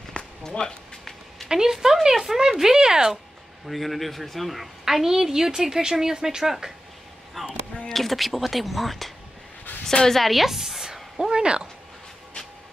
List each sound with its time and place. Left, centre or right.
0.1 s a sound: centre
1.5 s a woman's voice: centre
3.6 s a woman's voice: centre
7.4 s speech: centre; by 11.6 s right